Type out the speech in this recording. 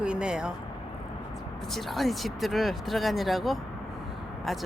있네요. 부지런히 집들을 들어가느라고 아주.